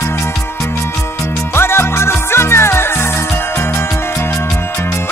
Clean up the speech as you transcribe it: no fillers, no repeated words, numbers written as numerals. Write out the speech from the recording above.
Para Producciones.